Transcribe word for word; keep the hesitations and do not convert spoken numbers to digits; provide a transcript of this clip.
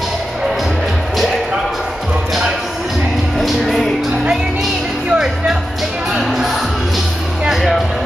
At your knees, it's yours. No, at your knees. Yeah.